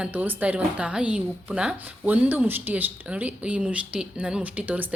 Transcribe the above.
ನಾನು ತೋರಿಸ್ತಾ ಇರುವಂತಹ ಈ ಉಪ್ಪನ್ನ ಒಂದು ಮುಷ್ಟಿಯಷ್ಟು ನೋಡಿ, ಈ ಮುಷ್ಟಿ ನಾನು ಮುಷ್ಟಿ ತೋರಿಸ್ತಾ.